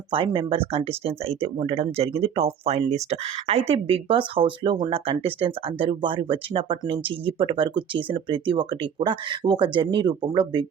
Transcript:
5 members contestants అయితే ఉండడం జరిగింది టాప్ ఫైనలిస్ట్. అయితే బిగ్ బాస్ హౌస్లో ఉన్న కంటెస్టెంట్స్ అందరూ వారు వచ్చినప్పటి నుంచి ఇప్పటి వరకు చేసిన ప్రతి ఒక్కటి కూడా ఒక జర్నీ రూపంలో బిగ్